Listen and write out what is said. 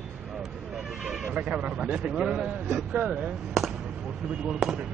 కోట్లు పెట్టి కొనుక్కుంటాడు.